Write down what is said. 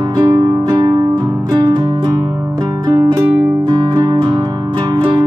(no speech)